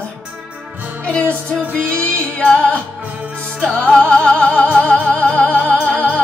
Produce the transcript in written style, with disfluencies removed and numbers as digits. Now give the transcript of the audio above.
It is to be a star.